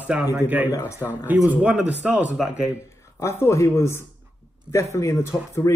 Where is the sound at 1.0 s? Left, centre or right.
Left.